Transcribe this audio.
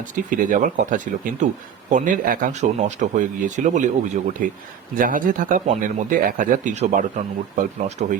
জাহাজটি ফিরে যাওয়ার কথা ছিল, কিন্তু পণ্যের একাংশ নষ্ট হয়ে গিয়েছিল বলে অভিযোগ ওঠে। জাহাজে থাকা পণ্যের মধ্যে 1312 ton would pulp নষ্ট হয়ে।